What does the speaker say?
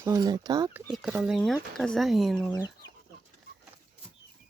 Не так, і кроленятка загинули.